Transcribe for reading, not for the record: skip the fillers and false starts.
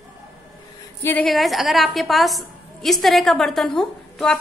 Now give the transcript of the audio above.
ये देखिए गाइस, अगर आपके पास इस तरह का बर्तन हो तो आप